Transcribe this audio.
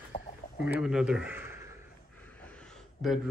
And we have another bedroom.